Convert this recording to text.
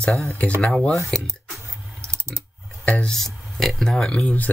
Is now working, as it means.